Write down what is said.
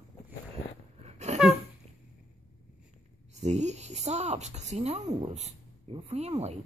See? He stops because he knows. You're family.